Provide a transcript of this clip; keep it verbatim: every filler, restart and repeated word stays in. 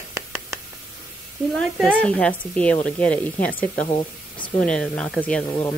You like that? Because he has to be able to get it. You can't stick the whole spoon in his mouth because he has a little